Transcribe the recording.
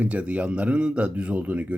Yanlarının da düz olduğunu.